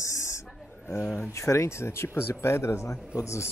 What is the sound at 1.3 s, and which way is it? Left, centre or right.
Speech, left.